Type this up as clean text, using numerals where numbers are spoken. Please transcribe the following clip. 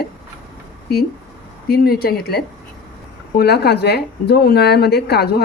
तीन मिरच्या घेतल्यात. ओला काजू आहे, जो उन्हाळ्यामध्ये काजू हा.